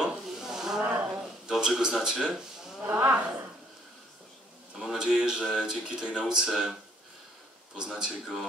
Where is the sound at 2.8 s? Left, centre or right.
Right.